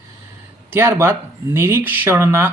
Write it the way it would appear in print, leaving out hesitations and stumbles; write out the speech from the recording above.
ત્યારબાદ નિરીક્ષણના.